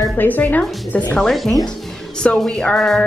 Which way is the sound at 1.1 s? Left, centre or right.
Centre.